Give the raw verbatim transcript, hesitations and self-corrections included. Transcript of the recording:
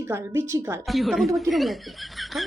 গাল, বিচি গাল, তখন তোমার কিরম লাগবে? হ্যাঁ।